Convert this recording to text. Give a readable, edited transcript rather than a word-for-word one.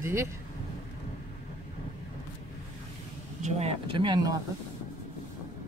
جميع النوافذ.